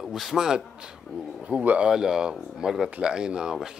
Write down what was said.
وسمعت وهو قالها ومرة تلاقينا وحكينا.